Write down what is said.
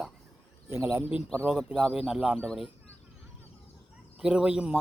எங்கள் அன்பின் பரலோக பிதாவே, நல்ல ஆண்டவரே, கிருபையும்.